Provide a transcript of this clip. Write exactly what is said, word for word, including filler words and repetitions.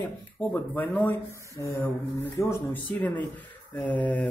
Обод двойной, надежный, усиленный.